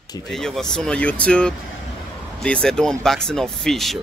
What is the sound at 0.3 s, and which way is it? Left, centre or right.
Speech, centre.